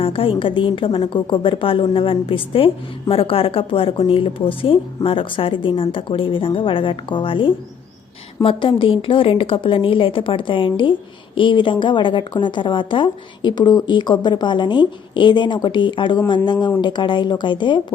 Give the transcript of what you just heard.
ఇంకా దీంట్లో మనకు కొబ్బరి పాలు ఉన్నవి అనిపిస్తే మరొక అరకప్పు వరకు నీళ్లు పోసి మరొకసారి దీని అంతా కూడా ఈ విధంగా వడగట్టుకోవాలి. మొత్తం దీంట్లో 2 కప్పుల నీళ్ళు అయితే పడతాయండి. ఈ విధంగా వడగట్టుకున్న తర్వాత ఇప్పుడు ఈ కొబ్బరి పాలని ఏదైనా ఒకటి అడుగు మందంగా ఉండే కడాయిలోకి అయితే